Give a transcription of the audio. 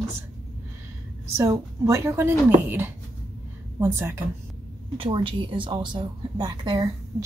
So what you're going to need, one second. Georgie is also back there.